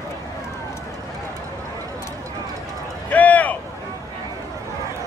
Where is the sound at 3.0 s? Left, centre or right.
Centre.